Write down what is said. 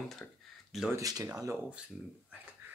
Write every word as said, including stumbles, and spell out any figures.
Sonntag. Die Leute stehen alle auf, sind, Alter.